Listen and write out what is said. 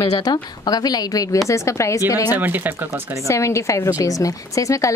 मिल जाता है और काफ़ी लाइट वेट भी है। सर इसका प्राइस करेगा 75 का कॉस्ट करेगा, 75 रुपीज़ में। सर इसमें कलर।